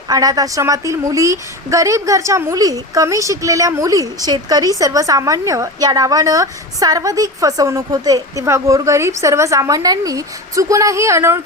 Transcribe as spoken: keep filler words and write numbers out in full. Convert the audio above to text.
अनाथ आश्रमातील मुली, गरीब घरच्या मुली, कमी शिकलेल्या मुली, शेतकरी, सर्वसामान्य या नावानं सर्वाधिक फसवणूक होते. तेव्हा गोरगरीब सर्वसामान्यांनी चुकूनही अनोळखी.